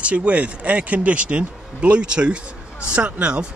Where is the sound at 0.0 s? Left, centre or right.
Right.